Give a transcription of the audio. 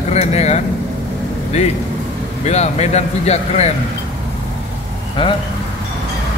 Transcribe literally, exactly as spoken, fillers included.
Keren ya kan? Di bilang Medan Vija keren. Hah?